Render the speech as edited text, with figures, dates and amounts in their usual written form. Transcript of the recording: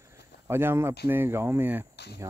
आज हम अपने गांव में हैं। यहाँ।